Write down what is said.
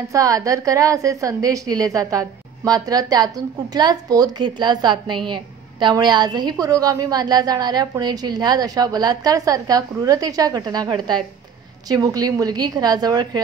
आदर करा असे संदेश दिले जातात, मात्र त्यातून कुठलाच बोध घेतला जात नाहीये. त्यामुळे आजही पुरोगामी मानल्या जाणाऱ्या पुणे जिल्ह्यात अशा बलात्कारसारख्या क्रूरतेच्या घटना घडतायत. चिमुकली मुलगी घराजवळ खेळत.